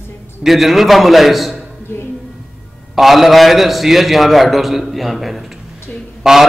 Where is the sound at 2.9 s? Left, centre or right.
Centre.